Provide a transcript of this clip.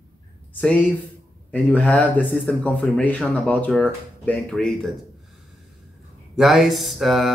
Save, and you have the system confirmation about your bank created. Guys,